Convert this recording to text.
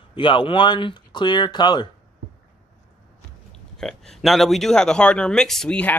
We got one clear color. Okay. Now that we do have the hardener mix, we have